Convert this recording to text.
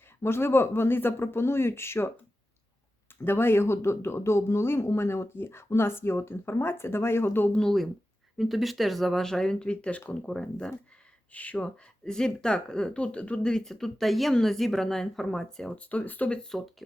Можливо, вони запропонують, що давай його дообнулим, у мене от є, у нас є от інформація, давай його дообнулим. Він тобі ж теж заважає, він твій теж конкурент. Да? Що? Так, тут дивіться, тут таємно зібрана інформація, от 100%. 100%.